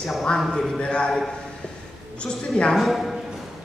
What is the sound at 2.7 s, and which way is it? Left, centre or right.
Speech, centre.